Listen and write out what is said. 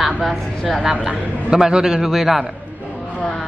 不要吃辣不辣？老板说这个是微辣的。哇。